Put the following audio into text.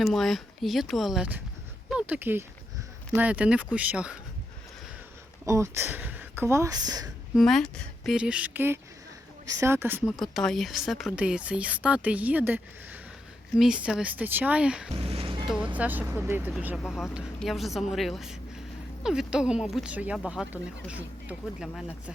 Немає. Є туалет. Ну, такий, знаєте, не в кущах. От, квас, мед, пиріжки, всяка смакота є, все продається. І стати є де, місця вистачає. То оце ще ходити дуже багато. Я вже заморилась. Ну, від того, мабуть, що я багато не хожу. Того для мене це.